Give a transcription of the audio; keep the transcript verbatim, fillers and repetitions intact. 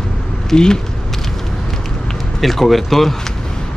Y el cobertor.